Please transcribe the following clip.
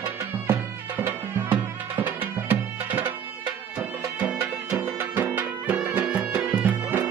(no speech)